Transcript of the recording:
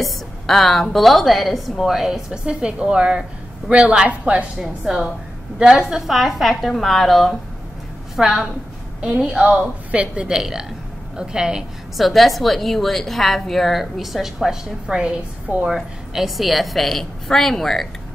Below that is more a specific or real life question. So does the five-factor model from NEO fit the data? Okay, so that's what you would have your research question phrase for a CFA framework.